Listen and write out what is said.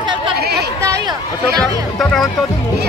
Tá aí, ó. Eu tô gravando todo mundo.